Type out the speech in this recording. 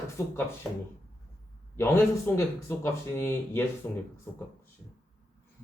극소값이니? 0에서 쏜 게 극소값이니 2에서 쏜 게 극소값이니?